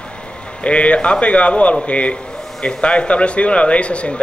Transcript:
Apegado a lo que está establecido en la Ley